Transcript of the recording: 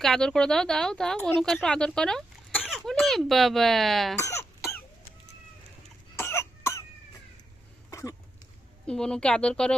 আদর করে দাও, দাও দাও বনুকে একটু আদর করো। ওরে বাবা, বনুকে আদর করো।